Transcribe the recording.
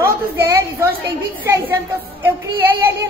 Todos eles, hoje tem 26 anos que eu criei eles.